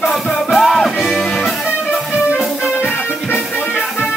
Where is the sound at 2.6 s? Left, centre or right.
Left.